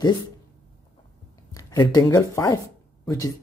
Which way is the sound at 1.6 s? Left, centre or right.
Centre.